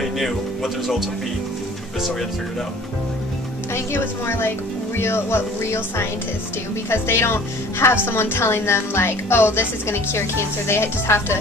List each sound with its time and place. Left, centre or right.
0.0 s speech: centre
3.7 s a woman's voice: left